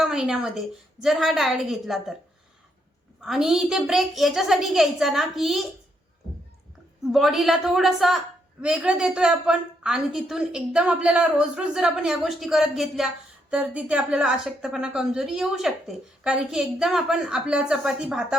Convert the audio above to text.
महिन्यामध्ये जर हा डाएट घेतला तर. आणि इथे ब्रेक याच्यासाठी घ्यायचा ना की बॉडीला थोडासा वेगळं देतोय आपण आणि तिथून एकदम आपल्याला रोज रोज जर आपण या गोष्टी करत घेतल्या तर तिथे आपल्याला अशक्तपणा, कमजोरी येऊ शकते, कारण की एकदम आपण आपल्या चपाती भाता.